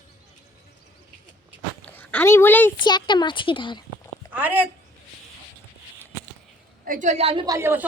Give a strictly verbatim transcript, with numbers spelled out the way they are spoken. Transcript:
আমি বলে দিচ্ছি একটা মাছকে ধর। আরে এই চল, আমি পালিয়ে যাবো।